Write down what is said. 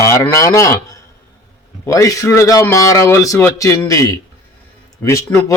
కారణాన వైశ్యుడిగా మారవలసి వచ్చింది. విష్ణు.